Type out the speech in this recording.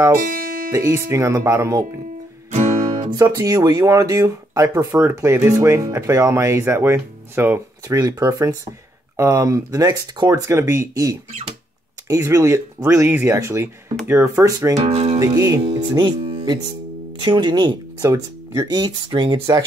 Out, the E string on the bottom open. It's up to you what you want to do. I prefer to play it this way. I play all my A's that way, so it's really preference. The next chord's going to be E. E's really, really easy, actually. Your first string, the E, it's an E, it's tuned in E, so it's your E string, it's actually